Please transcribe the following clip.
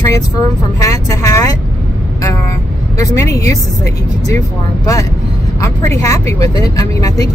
Transfer them from hat to hat. There's many uses that you could do for them, but I'm pretty happy with it. I mean, I think